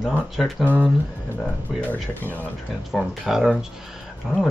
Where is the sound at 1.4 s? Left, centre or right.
Left.